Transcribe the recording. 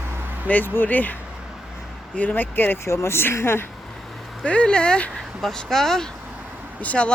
Mecburi yürümek gerekiyormuş. Böyle başka inşallah.